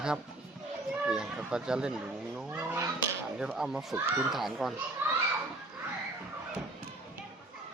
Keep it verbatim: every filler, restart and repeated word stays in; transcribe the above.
ครับ นักเรียนเขาก็จะเล่นอยู่มุมโน้นอันนี้เอามาฝึกพื้นฐานก่อน